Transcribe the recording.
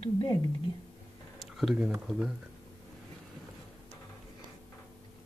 Tū bēgtgi. Kāigi ni pabēgt?